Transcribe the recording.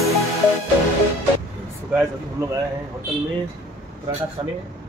So guys, अभी हम लोग आए हैं होटल में पराठा खाने।